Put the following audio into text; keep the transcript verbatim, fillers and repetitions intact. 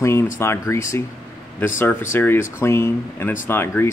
Clean, it's not greasy. This surface area is clean and it's not greasy.